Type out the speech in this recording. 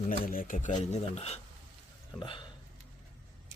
നിലയൊക്കെ കഴിഞ്ഞ് കണ്ട കണ്ട.